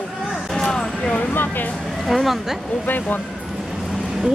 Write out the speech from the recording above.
와, 이게 얼마게? 얼만데? 500원.